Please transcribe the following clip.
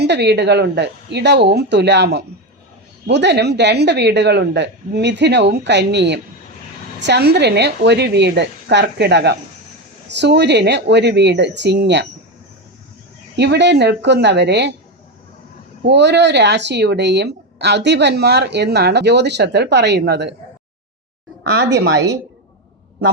വീടുകളുണ്ട്, ഇടവവും തുലാമും. ബുധനും രണ്ട് വീടുകളുണ്ട്, മിഥുനവും കന്നിയും. ചന്ദ്രന് ഒരു വീട്, കർക്കിടകം. സൂര്യന് ഒരു വീട്, ചിങ്ങം. ഇവിടെ നിൽക്കുന്നവരെ ഓരോ രാശിയുടെയും അധിപന്മാർ എന്നാണ് ജ്യോതിഷത്തിൽ പറയുന്നത്. ആദ്യമായി.